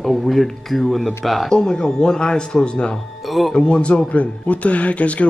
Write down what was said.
A weird goo in the back. Oh my god, one eye is closed now. Oh. And one's open. What the heck? I just got